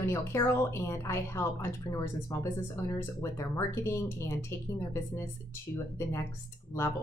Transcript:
O'Neill Carroll, and I help entrepreneurs and small business owners with their marketing and taking their business to the next level.